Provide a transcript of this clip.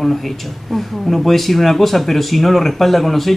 Con los hechos. Uno puede decir una cosa, pero si no lo respalda con los hechos,